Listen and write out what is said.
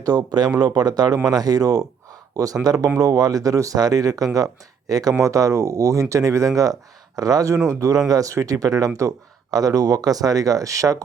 ప్రేమలో పడతాడు మన హీరో. ఓ సందర్భంలో వాళ్ళిద్దరూ శారీరకంగా ఏకమవుతారు. ఊహించని విధంగా రాజును దూరంగా స్వీటీ పెట్టడంతో అతడు ఒక్కసారిగా షాక్.